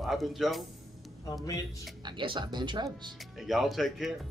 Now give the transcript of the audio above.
I've been Joe. I'm Mitch. I guess I've been Travis. And y'all take care.